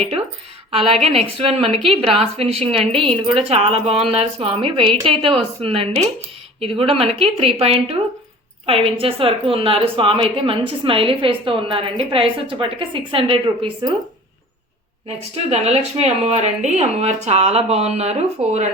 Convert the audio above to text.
అలాగే next one మనకి brass finishing అండి. ఈయన కూడా చాలా బాగున్నారు స్వామి. వెయిట్ అయితే వస్తుందండి. ఇది కూడా మనకి 3.5 ఇంచెస్ వరకు ఉన్నారు స్వామి అయితే. మంచి స్మైలీ ఫేస్తో ఉన్నారండి. Price వచ్చేపటికి 600 rupees. నెక్స్ట్ ధనలక్ష్మి అమ్మవారు అండి. అమ్మవారు చాలా బాగున్నారు. 4.